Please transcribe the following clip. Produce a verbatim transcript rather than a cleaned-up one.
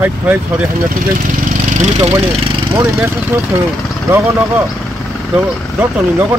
Fight khlai sori hamya tui himi tongmani moni message no chwng nogo nogo jotoni nogo.